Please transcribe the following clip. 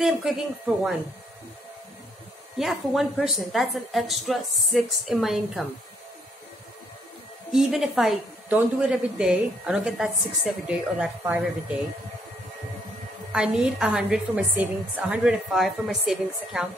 I'm cooking for one. Yeah, for one person. That's an extra 6 in my income. Even if I don't do it every day, I don't get that 6 every day or that 5 every day. I need 100 for my savings, 105 for my savings account.